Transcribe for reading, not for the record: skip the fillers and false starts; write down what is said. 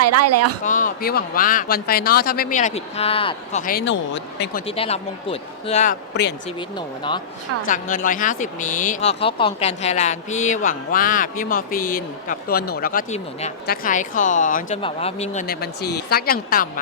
ได้แล้ว ก็พี่หวังว่าวัน final ถ้าไม่มีอะไรผิดพลาด ขอให้หนูเป็นคนที่ได้รับมงกุฎเพื่อเปลี่ยนชีวิตหนูเนาะ ค่ะ จากเงิน 150 นี้ พอเข้ากองแกรนด์ไทยแลนด์พี่หวังว่าพี่มอร์ฟีนกับตัวหนูแล้วก็ทีมหนูเนี่ย จะขายของจนแบบว่ามีเงินในบัญชี สักอย่างต่ำ